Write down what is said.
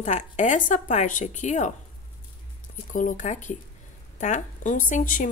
Tá, essa parte aqui, ó, e colocar aqui, tá? 1 cm.